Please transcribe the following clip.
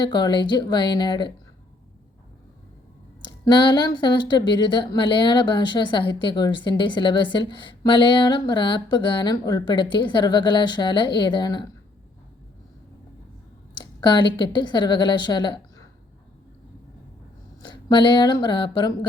College, Wayanad. നാലാം semester ബിരുദ മലയാള ഭാഷാ സാഹിത്യ കോഴ്സിന്റെ സിലബസിൽ മലയാളം റാപ്പ് ഗാനം ഉൾപ്പെടുത്തിയ സർവകലാശാല ഏതാണ്? കാലിക്കറ്റ് സർവകലാശാല. മലയാളം റാപ്പറും.